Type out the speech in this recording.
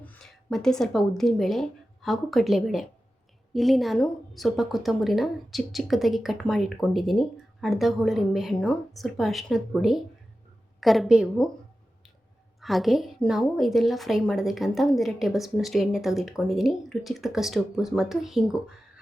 ಮತ್ತು ಸ್ವಲ್ಪ ಉದ್ದಿನಬೇಳೆ ಹಾಗೂ ಕಡಲೆಬೇಳೆ. ಇಲ್ಲಿ ನಾನು ಸ್ವಲ್ಪ ಕೊತ್ತಂಬರಿನ ಚಿಕ್ಕ ಚಿಕ್ಕದಾಗಿ ಕಟ್ ಮಾಡಿ ಇಟ್ಕೊಂಡಿದ್ದೀನಿ. ಅರ್ಧ ಹೋಳು ನಿಂಬೆಹಣ್ಣು, ಸ್ವಲ್ಪ ಅರ್ಶಿನದ ಪುಡಿ, ಕರಿಬೇವು. ಹಾಗೆ ನಾವು ಇದೆಲ್ಲ ಫ್ರೈ ಮಾಡೋದಕ್ಕಂತ 1-2 ಟೇಬಲ್ ಸ್ಪೂನಷ್ಟು ಎಣ್ಣೆ ತೆಗೆದಿಟ್ಕೊಂಡಿದ್ದೀನಿ. ರುಚಿಗೆ ತಕ್ಕಷ್ಟು ಉಪ್ಪು ಮತ್ತು ಹಿಂಗು.